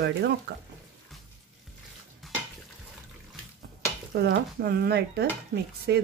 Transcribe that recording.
പരിപാടി നോക്കാം. അപ്പോൾ ഇതാ നന്നായിട്ട് മിക്സ് ചെയ്ത്.